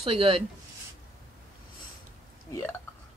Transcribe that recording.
Actually good. Yeah.